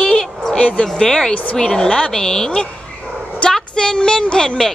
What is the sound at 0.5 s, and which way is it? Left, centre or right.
Speech, left.